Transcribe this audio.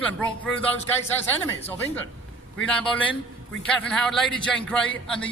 England brought through those gates as enemies of England. Queen Anne Boleyn, Queen Catherine Howard, Lady Jane Grey, and the